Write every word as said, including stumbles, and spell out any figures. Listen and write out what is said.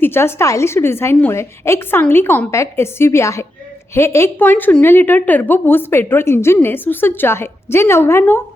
तिच्या स्टायलिश डिझाईनमुळे एक चांगली compact S U V आहे. हे एक पॉईंट शून्य litre turbo boost petrol इंजिनने सुसज्ज आहे, जे नव्याण्णव.